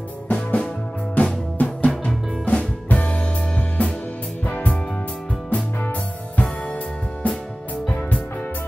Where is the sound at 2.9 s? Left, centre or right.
Left.